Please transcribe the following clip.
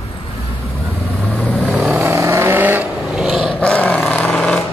(no speech)